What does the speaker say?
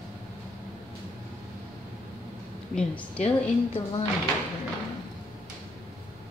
We are still in the laundry room.